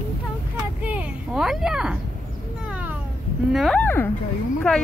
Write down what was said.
Então cadê? Olha! Não. Não? Caiu uma Caiu.